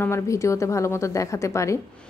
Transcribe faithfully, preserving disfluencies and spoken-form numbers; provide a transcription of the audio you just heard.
আমার ভিডিওতে ভালো মতো দেখাতে পারি।